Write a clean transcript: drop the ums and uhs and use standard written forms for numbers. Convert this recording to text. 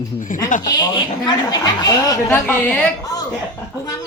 นางเอก เขาเป็นนางเอก เออ เป็นนางเอก เออ ผู้ง